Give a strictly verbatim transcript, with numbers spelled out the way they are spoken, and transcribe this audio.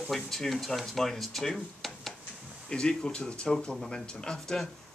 point two times minus two is equal to the total momentum after.